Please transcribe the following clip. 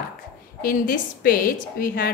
In this page we have